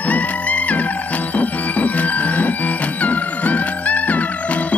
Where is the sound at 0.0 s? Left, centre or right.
Left.